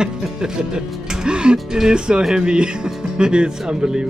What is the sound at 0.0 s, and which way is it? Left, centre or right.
Speech, centre.